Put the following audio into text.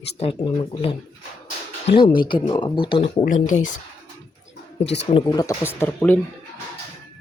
Start na mag-ulan. Hala, my God, maabutan ako ulan, guys. Oh, Diyos ko, nagulat ako sa tarpaulin.